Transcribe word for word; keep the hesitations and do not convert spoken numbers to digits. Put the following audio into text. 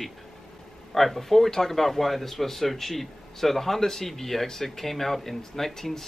All right, before we talk about why this was so cheap, so the Honda C B X, it came out in nineteen